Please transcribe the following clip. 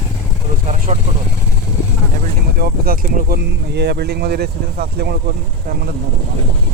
रोज, कारण शॉर्टकट होता. या बिल्डिंगमध्ये ऑफिस असल्यामुळे कोण, या बिल्डिंगमध्ये रेसिडेन्स असल्यामुळे कोण काय म्हणत नव्हतं मला.